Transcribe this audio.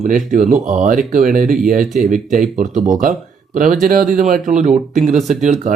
Nomination വന്നു. ആരൊക്കെ വേണേലും ഈ ആഴ്ച എവിക്റ്റായി പുറത്തു പോകാം. പ്രവചനാതീതമായിട്ടുള്ള വോട്ടിംഗ് റിസൾട്ടുകൾ.